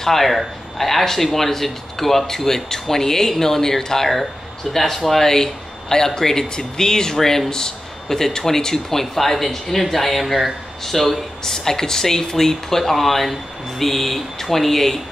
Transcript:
Tire. I actually wanted to go up to a 28 millimeter tire, so that's why I upgraded to these rims with a 22.5 inch inner diameter, so I could safely put on the 28.